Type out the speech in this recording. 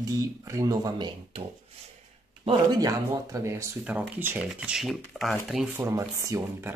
Di rinnovamento. Ma ora vediamo attraverso i tarocchi celtici altre informazioni per